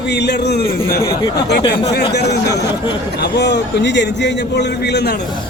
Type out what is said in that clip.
ഫീലായിരുന്നു നിന്നത്. അത്ര ടെൻഷൻ അടിച്ചായിരുന്നു നിന്നത്. അപ്പോ കുഞ്ഞ് ജനിച്ചു കഴിഞ്ഞപ്പോൾ ഉള്ളൊരു ഫീൽ എന്താണ്?